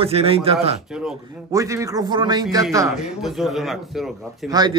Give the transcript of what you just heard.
Înaintea ta. Te rog, nu. Uite microfonul înaintea ta. Dezordonat, te rog, abține. Haide.